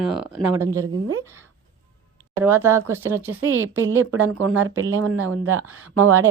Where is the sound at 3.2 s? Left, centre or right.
Right.